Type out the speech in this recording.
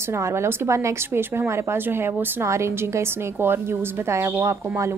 सोनार वाला। उसके बाद नेक्स्ट पेज पे हमारे पास जो है वो सोनार रेंजिंग का इसने एक और यूज़ बताया, वो आपको मालूम।